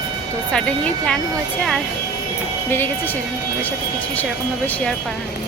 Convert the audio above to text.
তো suddenly plan হয়েছে আর বেরিয়ে গেছে, সেজন্য তোমাদের সাথে কিছুই সেরকমভাবে শেয়ার করা হয়নি।